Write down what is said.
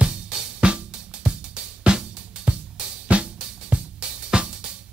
(no speech)